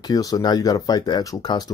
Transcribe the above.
Kill, so now you got to fight the actual costume.